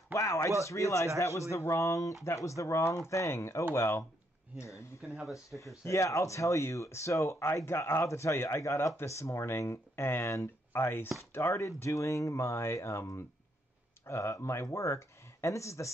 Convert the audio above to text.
Wow, I just realized that was the wrong thing. Oh well. Here, you can have a sticker set. Yeah, I'll tell you. So I'll have to tell you, I got up this morning and I started doing my work, and this is the